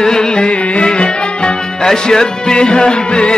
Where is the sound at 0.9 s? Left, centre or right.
Left.